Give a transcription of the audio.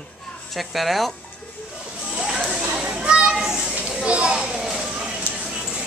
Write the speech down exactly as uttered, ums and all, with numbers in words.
Check that out.